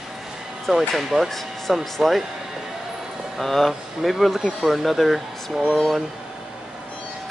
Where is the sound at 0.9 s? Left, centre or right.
Centre.